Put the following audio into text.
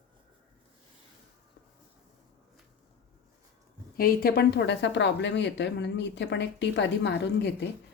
हे इथे पण थोडासा प्रॉब्लेम येतोय म्हणून मी इथे पण एक टीप आधी मारून घेते.